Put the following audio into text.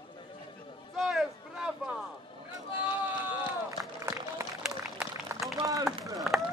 Co jest brawa? Po walce!